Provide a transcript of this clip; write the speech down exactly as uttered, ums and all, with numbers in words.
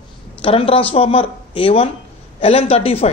Current transformer A one, L M thirty five.